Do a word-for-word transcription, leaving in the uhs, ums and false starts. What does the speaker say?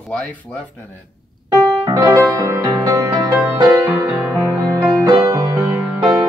Life left in it.